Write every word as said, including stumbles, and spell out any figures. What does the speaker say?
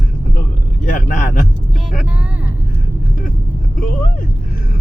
ต้องแยกหน้านะ แยกหน้า โอ้ย